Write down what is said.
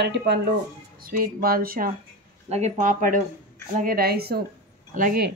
అరటి పండ్లు, స్వీట్ బాదుషా, అలాగే పాపడు, అలాగే రైసు, అలాగే.